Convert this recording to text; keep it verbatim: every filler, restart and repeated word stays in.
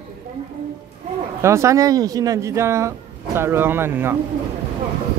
然后三点型吸能机这样在洛阳来啊。